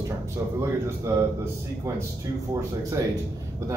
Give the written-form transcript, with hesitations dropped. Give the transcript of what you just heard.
Terms. So if we look at just the sequence 2, 4, 6, 8, but then